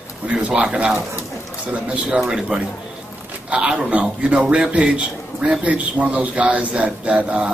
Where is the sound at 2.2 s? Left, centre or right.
Centre.